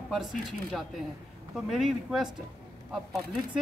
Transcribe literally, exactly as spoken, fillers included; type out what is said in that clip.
Purse ही छीन जाते हैं। तो मेरी रिक्वेस्ट अब पब्लिक से।